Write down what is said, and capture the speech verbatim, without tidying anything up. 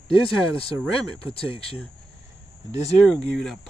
This had a ceramic protection, and this here gonna give you that.